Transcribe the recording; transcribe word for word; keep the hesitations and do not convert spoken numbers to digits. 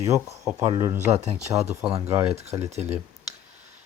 Yok. Hoparlörün zaten kağıdı falan gayet kaliteli.